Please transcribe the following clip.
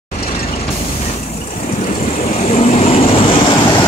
(no speech)